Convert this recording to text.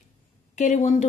ಕೆಲವೊಂದು.